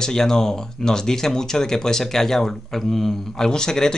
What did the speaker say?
Eso ya no, nos dice mucho de que puede ser que haya algún secreto.